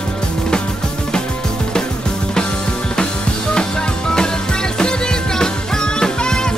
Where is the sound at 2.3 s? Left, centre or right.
Centre.